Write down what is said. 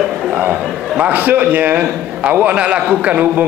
Ha. Maksudnya awak nak lakukan hubungan.